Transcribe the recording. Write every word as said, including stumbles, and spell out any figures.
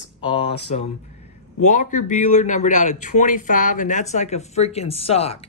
Awesome. Walker Buehler numbered out of twenty-five, and that's like a freaking sock.